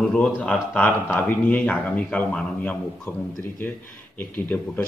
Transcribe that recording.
অনুরোধ আর তার দাবি নিয়েই আগামীকাল মাননীয় মুখ্যমন্ত্রীকে একটি ডেপুটেশন।